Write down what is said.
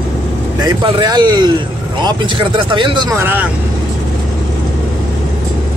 De ahí para el Real, no, pinche carretera está bien desmadrada.